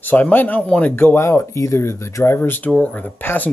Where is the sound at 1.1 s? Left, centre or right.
Left.